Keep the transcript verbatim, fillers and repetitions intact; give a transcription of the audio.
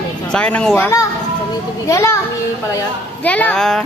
Sa akin ang uwa. Jello! Jello! Jello! Ah.